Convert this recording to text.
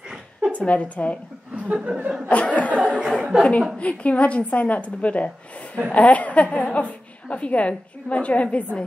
to meditate. Can you imagine saying that to the Buddha? Off you go, mind your own business.